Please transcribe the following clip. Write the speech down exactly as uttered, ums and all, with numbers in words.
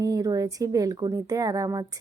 রয়েছি বেলকনিতে, আর আমার।